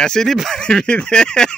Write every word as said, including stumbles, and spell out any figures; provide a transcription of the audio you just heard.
ऐसे नहीं पानी पीते।